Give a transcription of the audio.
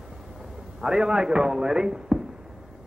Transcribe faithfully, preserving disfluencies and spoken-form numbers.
How do you like it, old lady?